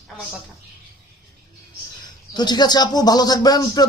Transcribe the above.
আমার কথা। তো ঠিক আছে আপু, ভালো থাকবেন। প্রিয়।